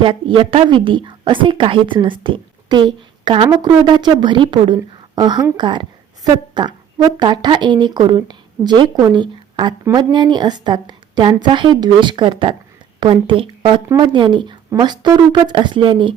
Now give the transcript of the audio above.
त्यात यथाविधी असे काहीच नसते. ते कामक्रोधाच्या भरी पडून अहंकार, सत्ता व ताठा येणे करून जे कोणी आत्मज्ञानी असतात त्यांचा हे द्वेष करतात. पण ते आत्मज्ञानी मस्तरूपच असल्याने.